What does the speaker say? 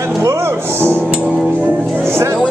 Loose.